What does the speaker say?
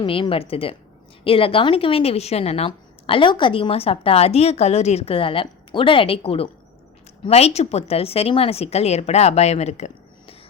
மேம்படுத்துது. இதில் கவனிக்க வேண்டிய விஷயம் என்னென்னா, அளவுக்கு அதிகமாக சாப்பிட்டா அதிக கலோரி இருக்கிறதால உடல் எடை கூடும். வயிற்று பொத்தல், செரிமான சிக்கல் ஏற்பட அபாயம் இருக்குது.